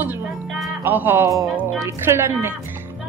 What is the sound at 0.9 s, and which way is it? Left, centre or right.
Speech, right.